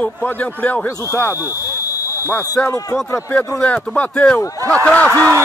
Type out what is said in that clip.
Pode ampliar o resultado. Marcelo contra Pedro Neto, bateu na trave!